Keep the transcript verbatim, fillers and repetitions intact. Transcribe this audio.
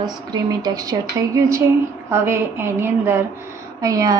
Creamy texture થઈ ગયું છે. હવે એની અંદર અહીંયા.